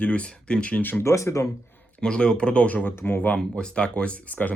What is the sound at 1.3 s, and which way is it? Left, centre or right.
Speech, left.